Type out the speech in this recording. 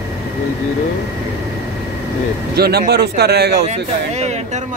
008। जो नंबर उसका रहेगा उसी का।